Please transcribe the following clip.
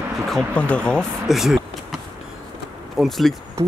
Wie kommt man darauf? Uns liegt